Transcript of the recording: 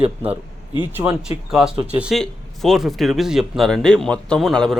చెప్తున్నారు. Each one చిక్ cost వచ్చేసి 450 rupees చెప్తున్నారండి. మొత్తము 40.